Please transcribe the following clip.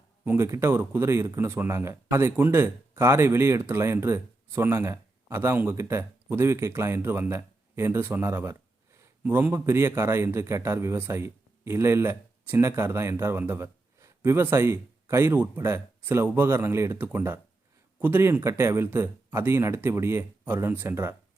உங்ககிட்ட ஒரு குதிரை இருக்குன்னு சொன்னாங்க. அதை கொண்டு காரை வெளியே எடுத்துடலாம் என்று சொன்னாங்க. அதான் உங்ககிட்ட உதவி கேட்கலாம் என்று வந்தேன் என்று சொன்னார் அவர். ரொம்ப பெரிய காரா என்று கேட்டார் விவசாயி. இல்லை இல்லை, சின்ன கார் தான் என்றார் வந்தவர். விவசாயி கயிறு உட்பட சில உபகரணங்களை எடுத்துக்கொண்டார். குதிரையின் கட்டை அவிழ்த்து அதையும் நடத்தியபடியே அவருடன் சென்றார்.